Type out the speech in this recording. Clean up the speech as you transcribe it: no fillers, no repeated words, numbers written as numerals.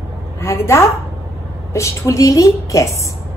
هكذا باش تولي لي كاس.